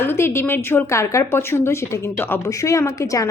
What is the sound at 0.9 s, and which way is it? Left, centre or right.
A woman's voice, left.